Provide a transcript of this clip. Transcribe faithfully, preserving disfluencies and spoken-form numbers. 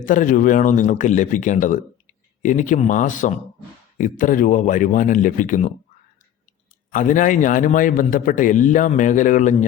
എത്ര രൂപയാണോ നിങ്ങൾക്ക് ലഭിക്കേണ്ടത്, എനിക്ക് മാസം ഇത്ര രൂപ വരുമാനം ലഭിക്കുന്നു, അതിനായി ഞാനുമായി ബന്ധപ്പെട്ട എല്ലാ മേഖലകളിലും.